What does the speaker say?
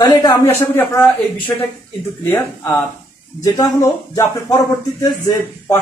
তাহলে এটা আমি আশা করি আপনারা এই বিষয়টা কিন্তু ক্লিয়ার। আর যেটা হলো যে আপনি পরবর্তীতে যে